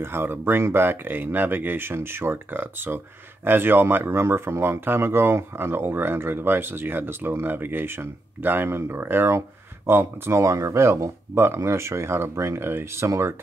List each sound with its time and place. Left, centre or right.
0.0 s speech: right